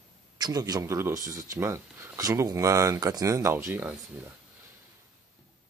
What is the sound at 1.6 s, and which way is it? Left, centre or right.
Speech, right.